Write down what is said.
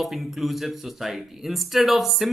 Inclusive society. Instead of